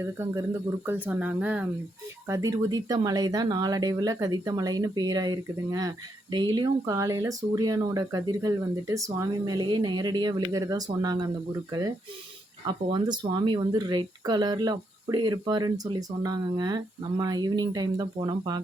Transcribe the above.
அதுக்கு அங்கேருந்து குருக்கள் சொன்னாங்க, கதிர் உதித்த மலை தான் நாளடைவில் கதித்த மலைன்னு பேராயிருக்குதுங்க. டெய்லியும் காலையில் சூரியனோட கதிர்கள் வந்துட்டு சுவாமி மேலேயே நேரடியாக விழுகிறதா சொன்னாங்க அந்த குருக்கள். அப்போ வந்து சுவாமி வந்து ரெட் கலரில் அப்படி இருப்பாருன்னு சொல்லி சொன்னாங்கங்க. நம்ம ஈவினிங் டைம் தான் போனோம்.